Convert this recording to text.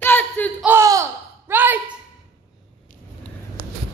This is all right.